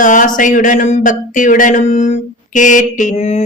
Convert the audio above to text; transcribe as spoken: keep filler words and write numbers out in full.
ஆசையுடனும் பக்தியுடனும் கேட்டின்.